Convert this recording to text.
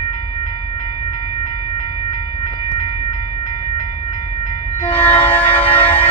(no speech)